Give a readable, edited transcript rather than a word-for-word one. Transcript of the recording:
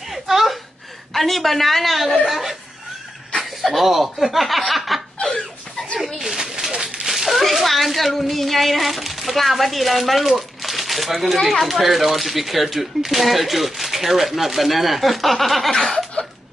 เอ้าอันนี้ banana เลยค่ะ Small. To me. พริกหวานจะรุ่นนี้ไงนะคะปากลาบัดดีแล้วมันลูก If I'm going to be compared, I want to be compared to carrot, not banana.